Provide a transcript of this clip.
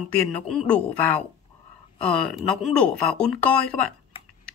Tiền nó cũng đổ vào altcoin các bạn.